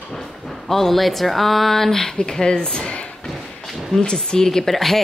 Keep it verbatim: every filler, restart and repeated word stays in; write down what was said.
All the lights are on because you need to see to get better. Hey.